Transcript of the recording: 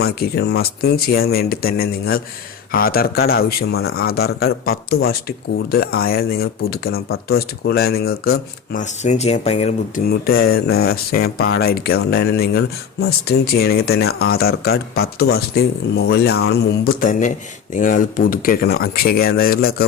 ആക്കിയിരിക്കണം. Mustering ചെയ്യാൻ വേണ്ടി തന്നെ നിങ്ങൾ ആധാർ കാർഡ് ആവശ്യമാണ്. ആധാർ കാർഡ് 10 വർഷത്തിൽ കൂടുതൽ ആയാൽ നിങ്ങൾ പുതുക്കണം. 10 വർഷത്തിൽ കൂടുതലായാൽ നിങ്ങൾക്ക് മസ്റ്ററിങ് ചെയ്യാൻ ഭയങ്കര ബുദ്ധിമുട്ട്, ചെയ്യാൻ പാടായിരിക്കും. അതുകൊണ്ട് തന്നെ നിങ്ങൾ മസ്റ്ററിങ് ചെയ്യണമെങ്കിൽ തന്നെ ആധാർ കാർഡ് 10 വർഷത്തിന് മുകളിലാവണം മുമ്പ് തന്നെ നിങ്ങളത് പുതുക്കിയെടുക്കണം. അക്ഷയ കേന്ദ്രങ്ങളിലൊക്കെ.